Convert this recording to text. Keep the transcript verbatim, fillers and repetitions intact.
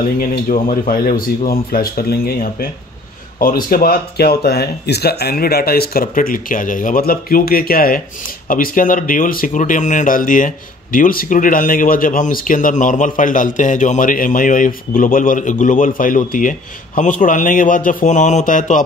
डालेंगे नहीं, जो हमारी फाइल है उसी को हम फ्लैश कर लेंगे यहाँ पे। और इसके बाद क्या होता है, इसका N V data is corrupted लिख के आ जाएगा। मतलब क्योंकि क्या है, अब इसके अंदर ड्यूअल सिक्योरिटी हमने डाल दी है। ड्यूअल सिक्योरिटी डालने के बाद जब हम इसके अंदर नॉर्मल फाइल डालते हैं, जो हमारी M I U I global global file होती है, हम उसको डालने के बाद जब फ़ोन ऑन होता है तो।